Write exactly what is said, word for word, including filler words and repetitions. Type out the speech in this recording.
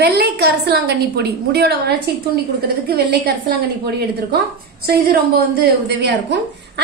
வெள்ளை கரிசலாங்கண்ணி பொடி, முடியோட வளர்ச்சியை தூண்டி கொடுக்கறதுக்கு வெள்ளை கரிசலாங்கண்ணி பொடி எடுத்திருக்கோம். சோ இது ரொம்ப வந்து உதவியா இருக்கும்.